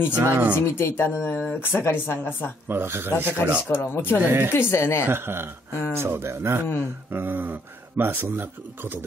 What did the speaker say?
日毎日見ていた草刈さんがさ、まあ、若かりし頃。もう今日なんてびっくりしたよね。そうだよな。うん。まあそんなことで。